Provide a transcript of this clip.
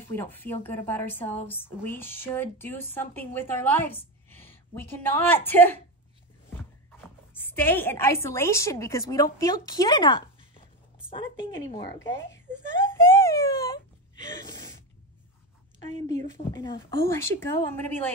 If we don't feel good about ourselves, we should do something with our lives. We cannot stay in isolation because we don't feel cute enough. It's not a thing anymore, okay? It's not a thing. I am beautiful enough. Oh, I should go. I'm gonna be late.